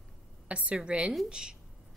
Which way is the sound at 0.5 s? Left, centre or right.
Right.